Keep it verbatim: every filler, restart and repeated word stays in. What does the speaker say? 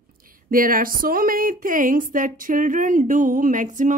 There are so many things that children do maximum.